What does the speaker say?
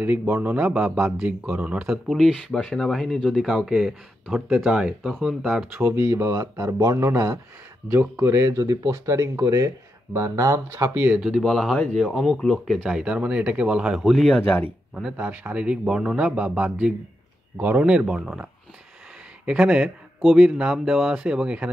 শারীরিক বর্ণনা বা বাহ্যিক গড়ন, অর্থাৎ পুলিশ বা সেনাবাহিনী যদি কাউকে ধরতে চায় তখন তার ছবি বা তার বর্ণনা যোগ করে যদি পোস্টারিং করে বা নাম ছাপিয়ে যদি বলা হয় যে অমুক লোককে চাই, তার মানে এটাকে বলা হয় হুলিয়া জারি, মানে তার শারীরিক বর্ণনা বা বাহ্যিক গড়নের বর্ণনা। এখানে কবির নাম দেওয়া আছে এবং এখানে।